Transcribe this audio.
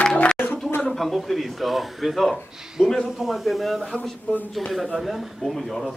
소통하는 방법들이 있어. 그래서 몸에 소통할 때는 하고 싶은 쪽에다가는 몸을 열어서.